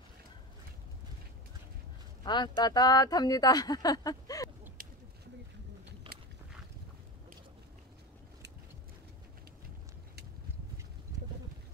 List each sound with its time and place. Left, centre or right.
2.2 s speech: centre
4.8 s a sound: right
6.0 s boat: centre